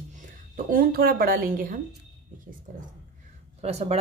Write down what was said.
तो ऊन थोड़ा बड़ा लेंगे हम, देखिए इस तरह से थोड़ा सा बड़ा।